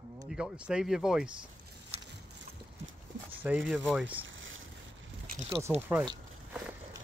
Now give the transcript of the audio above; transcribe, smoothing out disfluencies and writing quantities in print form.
You got to save your voice. Save your voice. I've got a sore throat.